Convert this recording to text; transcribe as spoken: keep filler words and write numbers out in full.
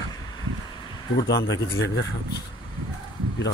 Buradan da gidilebilir. Biraz.